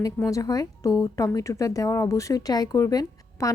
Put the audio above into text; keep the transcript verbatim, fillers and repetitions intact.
অনেক মজা হয়। তো টমেটোটা দেওয়ার অবশ্যই ট্রাই করবেন।